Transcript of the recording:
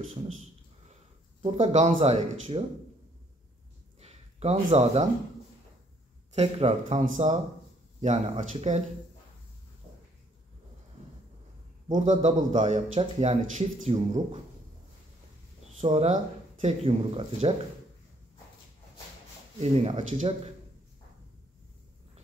Burada Ganza'ya geçiyor. Ganza'dan tekrar Tansa, yani açık el. Burada double da yapacak, yani çift yumruk. Sonra tek yumruk atacak. Elini açacak.